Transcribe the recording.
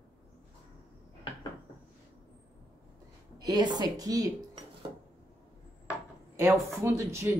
Esse aqui é o fundo de